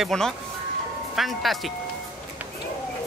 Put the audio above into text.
பண்ணோம். ஃபேண்டாஸ்டிக்.